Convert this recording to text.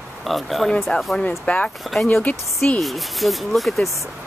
Oh, God. 40 minutes out, 40 minutes back, and you'll get to see, you'll look at this.